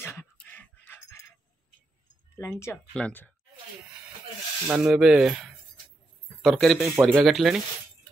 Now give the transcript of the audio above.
ଲାଞ୍ଚ। ଲାଞ୍ଚ। ମାନୁ ଏବେ ତରକାରୀ ପାଇଁ ପରିବା କାଟିଲାଣି।